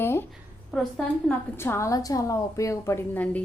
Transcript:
ప్రస్తుతానికి నాకు చాలా చాలా ఉపయోగపడిందండి.